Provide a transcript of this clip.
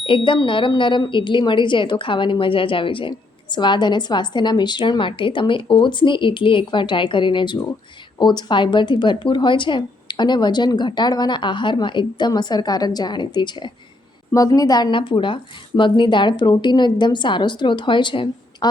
એકદમ નરમ નરમ ઇડલી મળી જાય તો ખાવાની મજા જ આવી જાય. સ્વાદ અને સ્વાસ્થ્યના મિશ્રણ માટે તમે ઓટ્સની ઇડલી એકવાર ટ્રાય કરીને જુઓ. ઓટ્સ ફાઇબરથી ભરપૂર હોય છે અને વજન ઘટાડવાના આહારમાં એકદમ અસરકારક જાણીતી છે. મગની દાળના પૂડા. મગની દાળ પ્રોટીનનો એકદમ સારો સ્ત્રોત હોય છે.